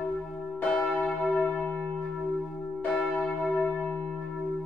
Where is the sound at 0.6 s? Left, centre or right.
Left.